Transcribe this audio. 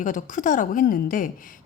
더 크다라고 했는데.